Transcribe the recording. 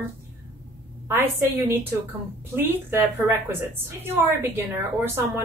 I say you need to complete the prerequisites. If you are a beginner or someone